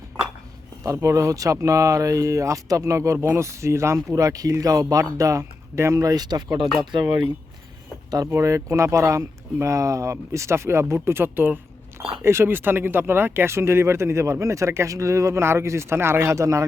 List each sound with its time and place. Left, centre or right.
1.0 s speech: right
8.3 s speech: right
11.9 s speech: right